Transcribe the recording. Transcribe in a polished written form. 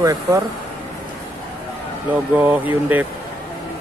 Wiper, logo Hyundai.